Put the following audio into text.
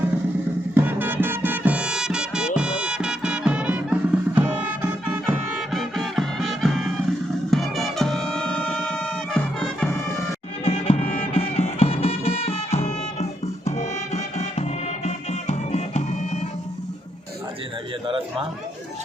આજે નવી અદાલતમાં.